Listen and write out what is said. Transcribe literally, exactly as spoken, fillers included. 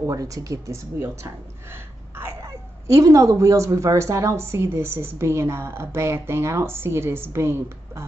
Order to get this wheel turning. I, even though the wheel's reversed, I don't see this as being a, a bad thing. I don't see it as being uh,